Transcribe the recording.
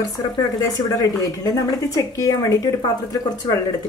Syrup ഏകദേശം ഇവിടെ ready ആയിട്ടുണ്ട്. നമ്മളിത് ചെക്ക് ചെയ്യാൻ വേണ്ടിയിട്ട് ഒരു പാത്രത്തിൽ കുറച്ച് വെള്ളം എടുത്തിട്ടുണ്ട്.